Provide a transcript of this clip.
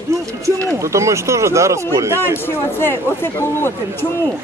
Ну чому? Ну то мы ж тоже, да, Чому ми раскольники? Далі оце колотимо? Чому?